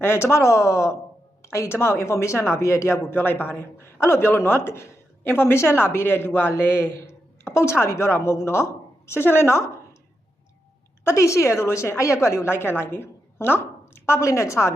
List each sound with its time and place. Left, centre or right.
0.0 s a man's voice: left
3.2 s a man's voice: left
11.0 s a man's voice: left